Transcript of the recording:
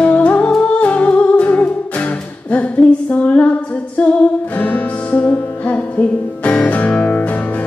But please don't lock the door. I'm so happy.